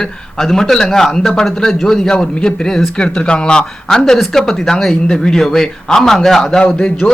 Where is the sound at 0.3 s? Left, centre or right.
Centre.